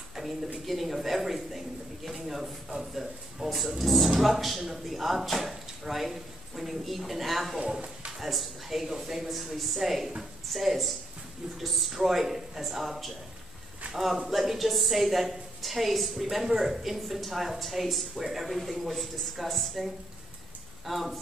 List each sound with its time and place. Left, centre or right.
0.7 s speech: centre
3.4 s speech: centre
11.9 s speech: centre